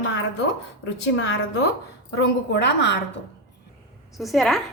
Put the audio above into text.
మారదు, రుచి మారదు, రంగు కూడా మారదు. చూసారా?